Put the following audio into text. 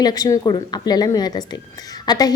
लक्ष्मीकडून आपल्याला मिळत असते. आता ही